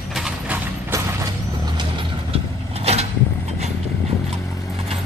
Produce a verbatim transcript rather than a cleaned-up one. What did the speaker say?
(no speech)